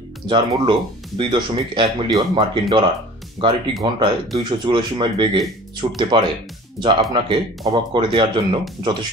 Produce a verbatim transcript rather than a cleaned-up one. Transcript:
যার মূল্য দুই দশমিক এক মিলিয়ন মার্কিন ডলার। গাড়িটি ঘন্টায় দুইশো চুরাশি মাইল বেগে ছুটতে পারে, যা আপনাকে অবাক করে দেওয়ার জন্য যথেষ্ট।